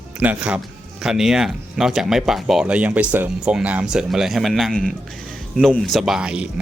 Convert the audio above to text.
นะครับคันนี้นอกจากไม่ปาดเบาะแล้วยังไปเสริมฟองน้ำเสริมอะไรให้มันนั่ง นุ่มสบายอีก